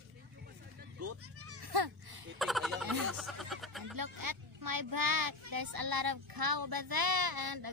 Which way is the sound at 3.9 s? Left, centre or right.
Right.